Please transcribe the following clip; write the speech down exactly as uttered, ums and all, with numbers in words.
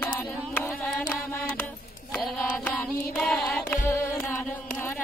नढुङ्गो।